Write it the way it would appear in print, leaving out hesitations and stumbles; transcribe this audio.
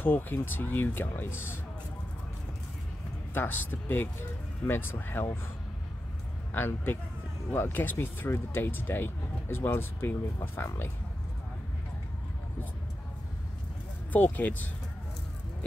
Talking to you guys, that's the big mental health and big, well, it gets me through the day to day, as well as being with my family. 4 kids.